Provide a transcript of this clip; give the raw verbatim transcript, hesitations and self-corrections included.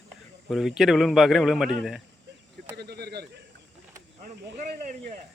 ஒரு விக்கெட் விழுன்னு பார்க்குறேன், விழுக மாட்டேங்குது.